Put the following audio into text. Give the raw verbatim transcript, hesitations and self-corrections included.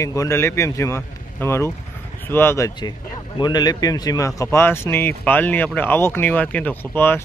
ગોંડલ એપીએમસીમાં તમારું સ્વાગત છે. ગોંડલ એપીએમસીમાં કપાસની પાલની આપણે આવકની વાત કરીએ તો કપાસ.